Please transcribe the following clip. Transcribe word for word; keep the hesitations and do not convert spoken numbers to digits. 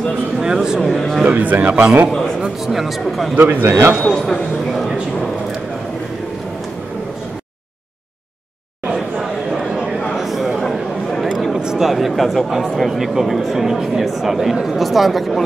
No ja rozumiem. No, Do widzenia panu. No nie, no spokojnie. Do widzenia. Na jakiej podstawie kazał pan strażnikowi usunąć mnie z sali? Dostałem takie polecenie.